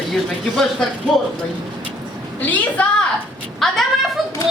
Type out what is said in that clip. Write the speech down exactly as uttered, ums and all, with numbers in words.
Їжа, хіба ж так можна? Ліза! А де моя футболка?